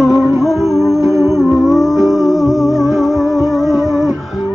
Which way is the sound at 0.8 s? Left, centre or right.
Left.